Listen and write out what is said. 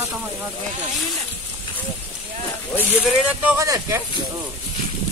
තමයි එහාට මෙහාට යන්නේ. ඔය ඊයේ පෙරේදත් ඕක දැක්ක ඈ? ඔව්.